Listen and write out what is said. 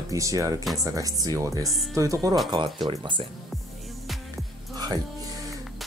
PCR 検査が必要ですというところは変わっておりません。はい。